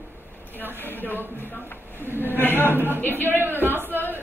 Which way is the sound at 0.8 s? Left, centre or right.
Left.